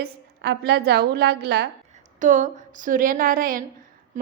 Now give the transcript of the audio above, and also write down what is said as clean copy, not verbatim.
आपला जाऊ लागला. तो सूर्यनारायण.